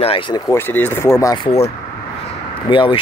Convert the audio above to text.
Nice. And of course it is the 4x4. We always